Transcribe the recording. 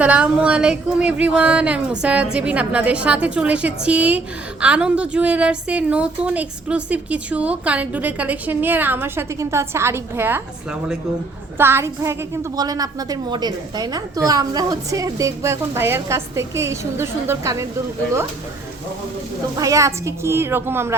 আসসালামু আলাইকুম এভরিওয়ান, আমি মুসারাত জেবিন আপনাদের সাথে চলে এসেছি আনন্দ জুয়েলার্সের নতুন এক্সক্লুসিভ কিছু কানের দুলের কালেকশন নিয়ে। আর আমার সাথে কিন্তু আছে আরিফ ভাইয়া। আসসালামু আলাইকুম। তো আরিফ ভাইয়াকে কিন্তু বলেন আপনাদের মডেল, তাই না? তো আমরা হচ্ছে দেখবো এখন ভাইয়ার কাছ থেকে এই সুন্দর সুন্দর কানের দুলগুলো। তো ভাইয়া, আজকে কি রকম আমরা